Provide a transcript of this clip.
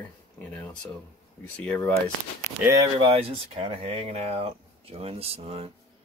You know, so you see everybody's just kind of hanging out, enjoying the sun.